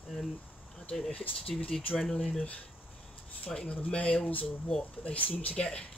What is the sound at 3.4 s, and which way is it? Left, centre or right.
Speech, left.